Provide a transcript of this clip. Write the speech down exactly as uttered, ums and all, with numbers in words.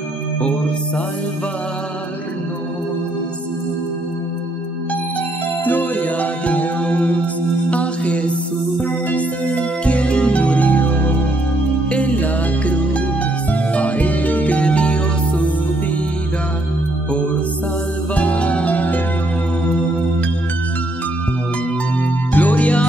Por salvarnos. Gloria a Dios, a Jesús, quien murió en la cruz, a Él que dio su vida por salvarnos. Gloria.